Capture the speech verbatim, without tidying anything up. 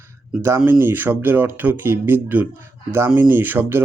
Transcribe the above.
দামিনী শব্দের অর্থ কী? বিদ্যুৎ। দামিনী শব্দের।